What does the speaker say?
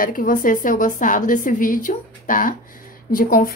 Espero que vocês tenham gostado desse vídeo, tá? De